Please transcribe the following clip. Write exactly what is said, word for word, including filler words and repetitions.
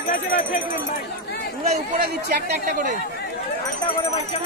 পুরো উপরে দিচ্ছি একটা একটা করে। একটা করে।